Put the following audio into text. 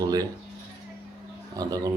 হলে আধা ঘন্টা।